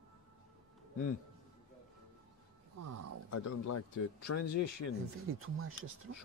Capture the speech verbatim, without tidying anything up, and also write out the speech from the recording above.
Hmm. Wow. I don't like the transition. Very too much strong.